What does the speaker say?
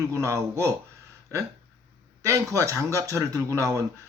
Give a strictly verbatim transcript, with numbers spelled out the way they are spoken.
들고 나오고, 예? 탱크와 장갑차를 들고 나온.